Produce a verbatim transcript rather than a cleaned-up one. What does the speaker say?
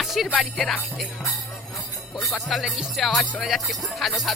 মাসির বাড়িতে রাখতে। কলকাতায় নিশ্চয় আওয়াজ শোনা যাচ্ছে খুব ভালোভাবে।